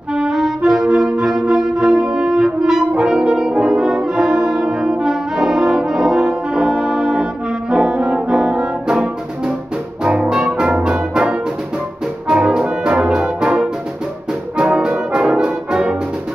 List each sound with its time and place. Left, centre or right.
0.1 s music: centre
7.7 s brass instrument: centre
10.0 s music: right
10.8 s brass instrument: centre
12.3 s music: centre
14.6 s brass instrument: centre